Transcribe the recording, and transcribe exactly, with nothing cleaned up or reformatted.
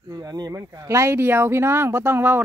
อืมอันนี้มันก็ ไร่เดียวพี่น้องบ่ต้องเว้า